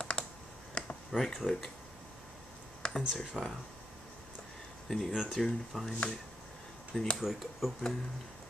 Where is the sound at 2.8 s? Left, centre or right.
Centre.